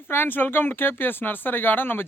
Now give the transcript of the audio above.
Friends, welcome to KPS nursery garden. நம்ம